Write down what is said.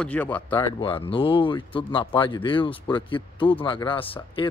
Bom dia, boa tarde, boa noite, tudo na paz de Deus, por aqui tudo na graça e